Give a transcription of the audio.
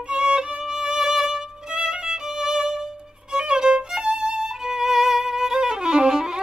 (no speech)